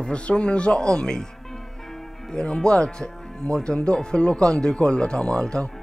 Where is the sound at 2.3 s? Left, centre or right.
Left.